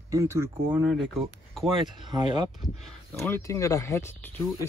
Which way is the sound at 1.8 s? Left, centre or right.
Centre.